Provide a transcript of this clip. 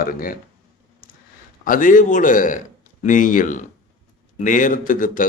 பாருங்க. அதே போல் நீங்கள் நேரத்துக்கு.